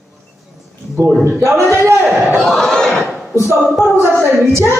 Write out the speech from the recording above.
Gold. क्या होना चाहिए? उसका ऊपर हो सकता है, नीचे।